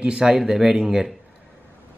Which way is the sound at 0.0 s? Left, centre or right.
Centre.